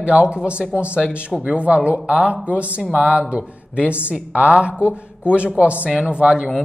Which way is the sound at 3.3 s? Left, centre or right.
Right.